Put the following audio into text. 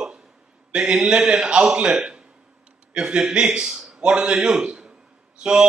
The inlet and outlet, if it leaks, what is the use? So